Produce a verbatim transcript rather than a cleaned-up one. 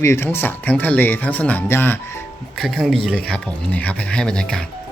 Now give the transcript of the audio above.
วิวทั้งสระทั้งทะเลทั้งสนามหญ้า ค่อนข้างดีเลยครับผมนี่ครับให้บรรยากาศ